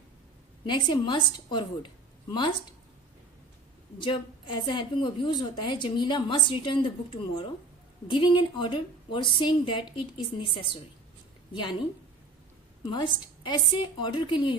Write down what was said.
Next है must और would. Must जब as a helping verb use होता है, Jamila must return the book tomorrow, giving an order और saying that it is necessary, यानी must ऐसे ऑर्डर के लिए।